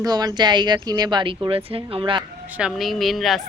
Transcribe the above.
আমার জায়গা কিনে বাড়ি করেছে। আমরা সামনেই মেন রাস্তা।